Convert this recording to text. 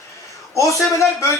OSB'ler bölge